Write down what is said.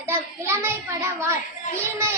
இளமைப்பட வாழ். கீழ்மை.